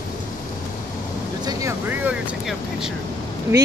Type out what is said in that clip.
You're taking a video or you're taking a picture?